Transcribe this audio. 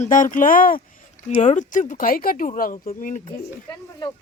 இந்த இருக்குல்ல, எடுத்து இப்படி கை காட்டி விட்றாங்க இப்போ மீனுக்கு.